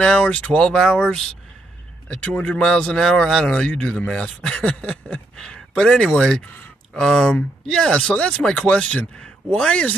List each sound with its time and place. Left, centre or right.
0.0 s speech: centre
2.0 s speech: left